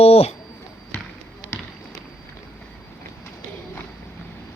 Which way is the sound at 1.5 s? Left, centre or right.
Left.